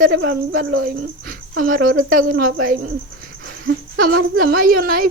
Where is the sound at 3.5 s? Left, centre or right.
Right.